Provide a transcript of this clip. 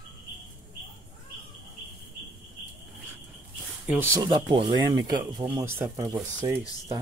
Eu sou da polêmica, vou mostrar para vocês, tá?